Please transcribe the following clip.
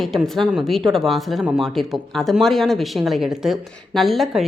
ஐட்டம்ஸ்லாம் நம்ம வீட்டோட வாசலில் நம்ம மாட்டியிருப்போம். அது மாதிரியான விஷயங்களை எடுத்து நல்லா கழுவி.